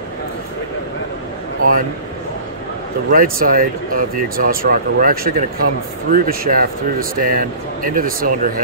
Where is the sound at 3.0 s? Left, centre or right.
Right.